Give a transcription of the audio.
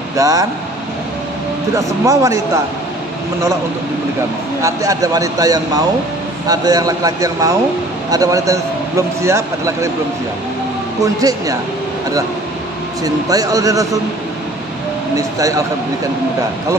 Dan tidak semua wanita menolak untuk dipoligami. Artinya ada wanita yang mau, ada yang laki-laki yang mau, ada wanita yang belum siap, ada laki-laki yang belum siap. Kuncinya adalah cintai Allah dan Rasul, niscaya Allah akan berikan kemudahan. Kalau